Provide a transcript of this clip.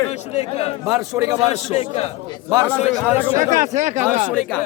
1200 টাকা, 1200, 1200 টাকা, 1200 টাকা।